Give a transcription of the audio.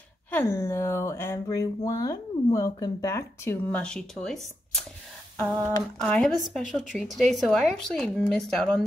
Hello everyone, welcome back to Mushie Toys. I have a special treat today. So I actually missed out on